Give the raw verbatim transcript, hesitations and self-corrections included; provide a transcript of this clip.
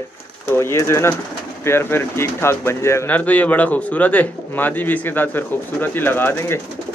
तो ये जो है ना पेयर फिर ठीक ठाक बन जाएगा। नर तो ये बड़ा खूबसूरत है, मादी भी इसके साथ फिर खूबसूरत ही लगा देंगे।